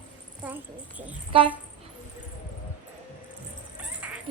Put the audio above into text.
काय?